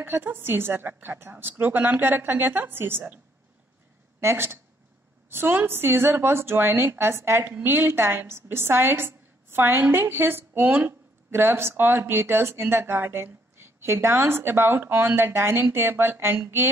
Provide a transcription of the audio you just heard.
रखा था? Scissor रखा था। उस crow का नाम क्या रखा गया था? Caesar. Next, soon Caesar was joining us at meal times, besides finding his own grubs or beetles in the garden. He danced about on the dining table and gave